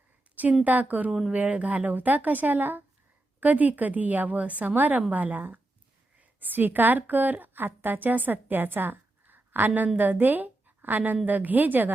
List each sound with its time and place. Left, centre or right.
0.6 s a woman's voice: right